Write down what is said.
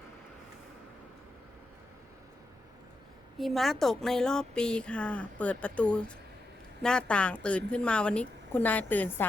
หิมะตกในรอบปีค่ะ เปิดประตู หน้าต่างตื่นขึ้นมาวันนี้คุณนายตื่นสาย